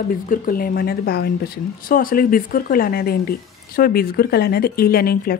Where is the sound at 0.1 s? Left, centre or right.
Left.